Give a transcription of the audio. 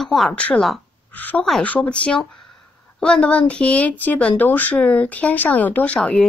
红耳赤了，说话也说不清，问的问题基本都是天上有多少云。